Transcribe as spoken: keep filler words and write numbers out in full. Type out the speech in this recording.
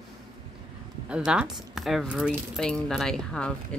That's everything that I have in.